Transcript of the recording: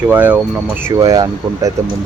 శివాయ ఓం నమ శివాయ అనుకుంటే అయితే ముందు.